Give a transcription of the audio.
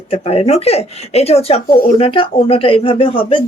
পারেন। ওকে, এটা হচ্ছে আপু ওড়নাটা, ওড়নাটা এইভাবে হবে।